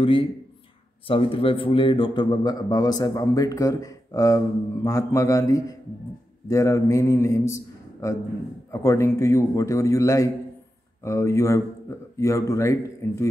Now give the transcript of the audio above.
Curie, Savitribai Phule, Dr. Babasaheb Ambedkar, Mahatma Gandhi. There are many names. According to you, whatever you like, you have to write into.